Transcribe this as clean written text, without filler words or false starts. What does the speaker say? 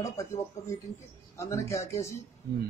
ప్రతి ఒక్క మీటింగ్ కి అందరినీ కేకేసి.